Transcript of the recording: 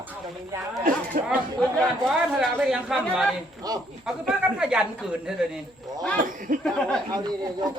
เอาปืนก่อนถ้าเอาไปยังค่ำมาดิ เอาคือพากันขยันเกินเท่านี้ เอาดีๆยก